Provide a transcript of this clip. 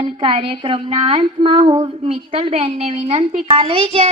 કાર્યક્રમના અંતમાં હું મિત્તલબેનને વિનંતી માનવી.